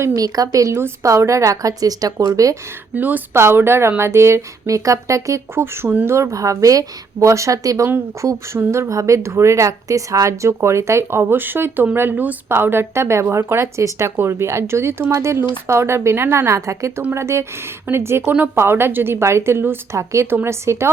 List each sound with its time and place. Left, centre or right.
0.1 s a woman's voice: right
2.9 s a woman's voice: right